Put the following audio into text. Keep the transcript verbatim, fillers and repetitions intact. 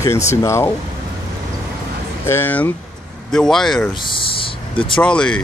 Can see now, and the wires, the trolley.